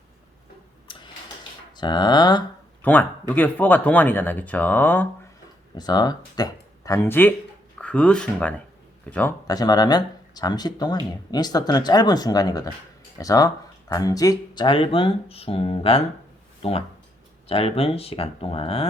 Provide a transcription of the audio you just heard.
자, 동안. 요게 for가 동안이잖아. 그쵸? 그래서 때 단지 그 순간에. 그죠? 다시 말하면 잠시 동안이에요. 인스턴트는 짧은 순간이거든. 그래서 단지 짧은 순간 동안. 짧은 시간 동안.